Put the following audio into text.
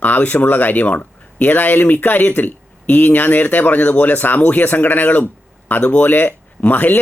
ആവശ്യമുള്ള കാര്യമാണ്. ഏതായാലും ഇക്കാര്യത്തിൽ ഈ ഞാൻ നേരത്തെ പറഞ്ഞതുപോലെ സാമൂഹ്യ സംഘടനകളും അതുപോലെ മഹല്ല്.